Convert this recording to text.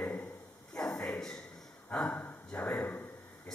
¿Qué hacéis? Ah, ya veo.